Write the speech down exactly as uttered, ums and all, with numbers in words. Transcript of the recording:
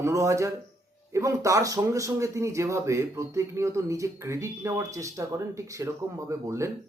পনেরো হাজার। এবং তার সঙ্গে সঙ্গে তিনি যেভাবে প্রত্যেক নিয়ত নিজে ক্রেডিট নেওয়ার চেষ্টা করেন, ঠিক সেরকমভাবে বললেন।